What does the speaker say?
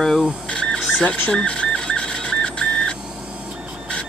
Section.